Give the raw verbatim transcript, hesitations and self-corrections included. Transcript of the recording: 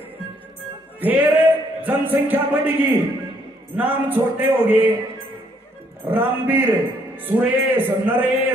फिर जनसंख्या बढ़ गई, नाम छोटे हो गए, रामवीर, सुरेश, नरेश।